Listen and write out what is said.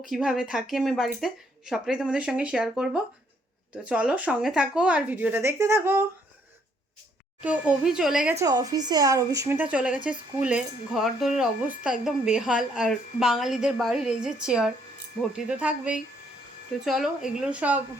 কিভাবে থাকি আমি বাড়িতে, সবটাই তোমাদের সঙ্গে শেয়ার করব। তো চলো সঙ্গে থাকো আর ভিডিওটা দেখতে থাকো। তো অভি চলে গেছে অফিসে আর অভিস্মিতা চলে গেছে স্কুলে। ঘর দোরের অবস্থা একদম বেহাল, আর বাঙালিদের বাড়ির এই যে চেয়ার ভর্তি তো থাকবেই। তো চলো এগুলো সব।